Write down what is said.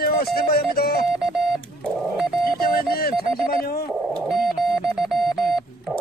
스탠바이 합니다. 김재호님, 잠시만요.